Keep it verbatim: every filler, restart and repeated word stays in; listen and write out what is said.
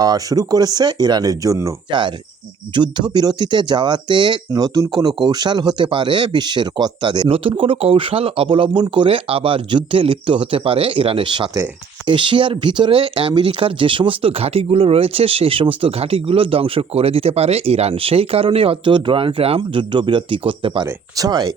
শুরু করেছে ইরানের জন্য। চার, যুদ্ধবিরতিতে যাওয়াতে নতুন কোনো কৌশল হতে পারে বিশ্বের কর্তাদের। নতুন কোনো কৌশল অবলম্বন করে আবার যুদ্ধে লিপ্ত হতে পারে ইরানের সাথে। এশিয়ার ভিতরে আমেরিকার যে সমস্ত ঘাঁটিগুলো রয়েছে, সেই সমস্ত ঘাঁটিগুলো ধ্বংস করে দিতে পারে ইরান। সেই কারণে হয়তো ডোনাল্ড ট্রাম্প যুদ্ধবিরতি করতে পারে। ছয়।